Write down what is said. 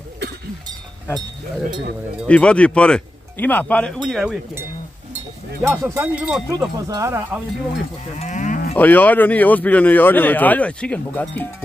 Eto. I vadi pare. Ima pare, u njega je uvijek je. Ja sam sa njim imao čudo pazara, ali je bilo uvijek pošteno. A Jaljo nije ozbiljan, je Jaljo. Ne, Jaljo je cigan bogatiji.